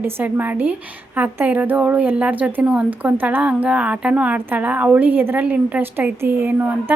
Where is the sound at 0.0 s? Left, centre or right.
Right.